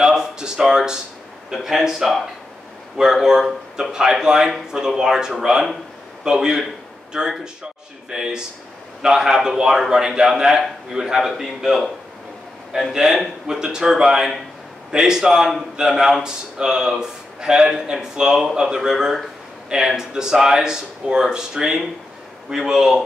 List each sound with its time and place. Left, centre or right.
0.0 s speech: centre
12.9 s speech: centre